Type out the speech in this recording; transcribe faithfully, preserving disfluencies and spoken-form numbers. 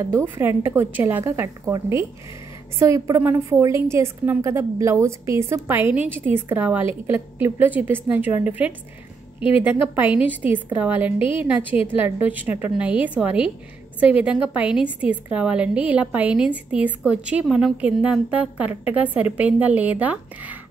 ఫ్రంట్కి వచ్చేలాగా కట్టుకోండి. సో ఇప్పుడు మనం ఫోల్డింగ్ చేసుకున్నాం కదా బ్లౌజ్ పీస్, పైనుంచి తీసుకురావాలి. ఇక్కడ క్లిప్లో చూపిస్తున్నాను చూడండి ఫ్రెండ్స్, ఈ విధంగా పైనుంచి తీసుకురావాలండి. నా చేతులు అడ్డు వచ్చినట్టున్నాయి, సారీ. సో ఈ విధంగా పైనుంచి తీసుకురావాలండి. ఇలా పైనుంచి తీసుకొచ్చి మనం కింద అంతా కరెక్ట్గా సరిపోయిందా లేదా.